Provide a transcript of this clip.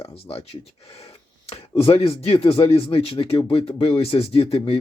Значить. Діти залізничників билися з дітьми.